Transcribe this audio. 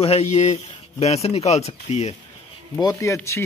है ये भैंस निकाल सकती है। बहुत ही अच्छी।